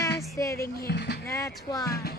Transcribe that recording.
Sitting here, that's why.